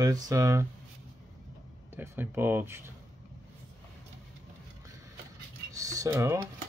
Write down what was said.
It's definitely bulged. So,